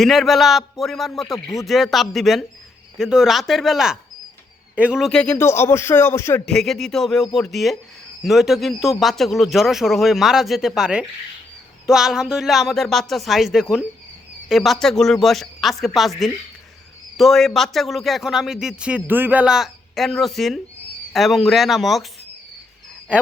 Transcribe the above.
দিনের বেলা পরিমাণ মতো বুঝে তাপ দিবেন, কিন্তু রাতের বেলা এগুলোকে কিন্তু অবশ্যই অবশ্যই ঢেকে দিতে হবে উপর দিয়ে, নয়তো কিন্তু বাচ্চাগুলো জড়সড় হয়ে মারা যেতে পারে। তো আলহামদুলিল্লাহ আমাদের বাচ্চা সাইজ দেখুন, এই বাচ্চাগুলোর বয়স আজকে 5 দিন। তো এই বাচ্চাগুলোকে এখন আমি দিচ্ছি দুই বেলা এনরোসিন এবং রেনামক্স।